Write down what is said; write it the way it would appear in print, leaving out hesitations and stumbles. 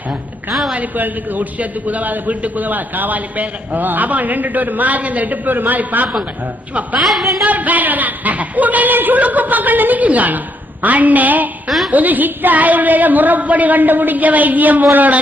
காவாலி பேருக்கு உட்சத்துக்கு உதவாத, வீட்டுக்கு உதவாத காவாலி பேர்கள். அவன் நின்றுட்டு ஒரு மாதிரி அந்த இடுப்பு ஒரு மாதிரி பாப்பங்க. சும்மா பேர் ரெண்டா ஒரு பேர் தான். உடனே சுளுக்கு பக்கம் நிக்கும் காணும். அண்ணே, ஒரு சித்த ஆயுர்வேத முறைப்படி கண்டுபிடிச்ச வைத்தியம் போல.